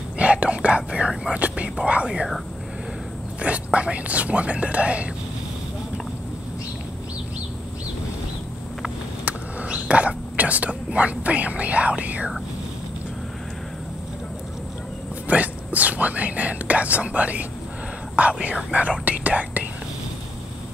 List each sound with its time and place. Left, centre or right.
0.2 s whispering: right
1.8 s speech: right
3.4 s speech: right
9.2 s speech: right
15.2 s speech: right